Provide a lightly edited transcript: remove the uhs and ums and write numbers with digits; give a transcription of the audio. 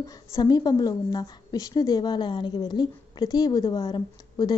సమీపంలో ఉన్న విష్ణు దేవాలయానికి వెళ్ళి ప్రతి బుధవారం ఉదయం.